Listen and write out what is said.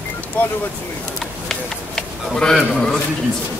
Підпалювати знизу. Обережно, розійдіться.